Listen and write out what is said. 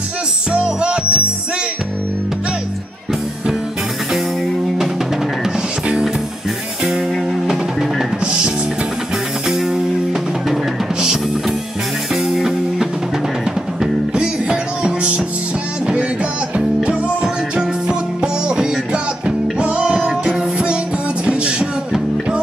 It's just so hard to see. He had oceans and he got Georgian football. He got monkey fingered. He should.